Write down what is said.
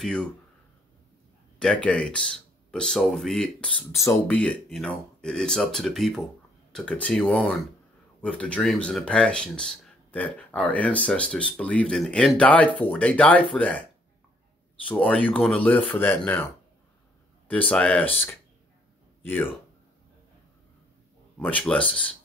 Few decades, but so be it, you know. It's up to the people to continue on with the dreams and the passions that our ancestors believed in and died for. They died for that. So are you going to live for that now? This I ask you. Much blessings.